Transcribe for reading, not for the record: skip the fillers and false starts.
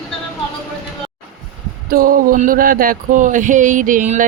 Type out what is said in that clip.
তো বন্ধুরা দেখো, এই রিং।